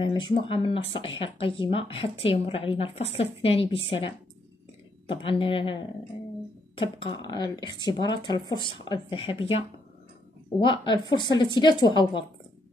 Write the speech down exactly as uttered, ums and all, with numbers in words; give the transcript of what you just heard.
مجموعة من النصائح القيمة حتى يمر علينا الفصل الثاني بسلام. طبعا تبقى الاختبارات الفرصة الذهبية والفرصة التي لا تعوض.